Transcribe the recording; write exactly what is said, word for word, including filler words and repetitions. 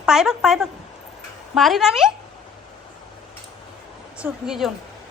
पाय बघ, पाय बघ, मारी ना मी. सो घे जेवण.